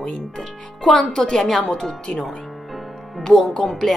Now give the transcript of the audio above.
Inter, quanto ti amiamo tutti noi. Buon compleanno.